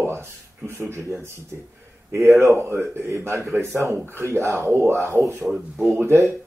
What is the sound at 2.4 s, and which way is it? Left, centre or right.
Speech, right.